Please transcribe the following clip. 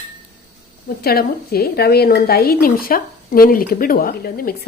ಮುಚ್ಚಳ ಮುಚ್ಚಿ ರವೆಯನ್ನು ಒಂದು 5 ನಿಮಿಷ ನೆನೆಲಿಕ್ಕೆ ಬಿಡುವ. ಇಲ್ಲೊಂದು ಮಿಕ್ಸರ್.